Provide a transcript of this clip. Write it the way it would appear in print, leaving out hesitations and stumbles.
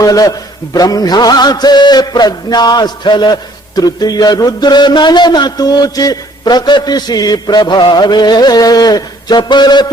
ब्रह्म्याचे प्रज्ञास्थल, तृतीय रुद्र नयन तूची प्रकटिसी प्रभावे, चपल.